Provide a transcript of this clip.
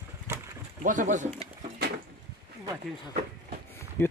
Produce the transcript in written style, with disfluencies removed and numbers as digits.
बस बस। यो।